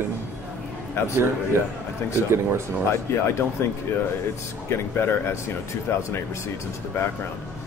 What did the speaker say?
Absolutely, yeah, I think so. It's getting worse and worse. I don't think it's getting better as 2008 recedes into the background.